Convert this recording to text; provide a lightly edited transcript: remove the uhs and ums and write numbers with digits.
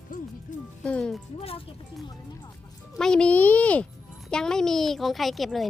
ครึ่งครึ่ง อืม หรือว่าเราเก็บไปกินหมดแล้วไม่ออกอ่ะ ไม่มี ยังไม่มีของใครเก็บเลย